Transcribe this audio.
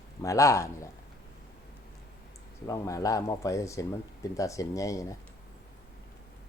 หมาล่านี่แหละ สิลองหมาล่าหม้อไฟเส้นมันเป็นตาเส้นใหญ่นะ